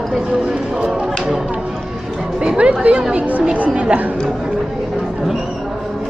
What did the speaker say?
Favorite ko yung mix-mix nila.